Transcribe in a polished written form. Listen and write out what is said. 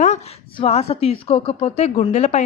శ్వాస తీసుకోకపోతే గుండెలపై.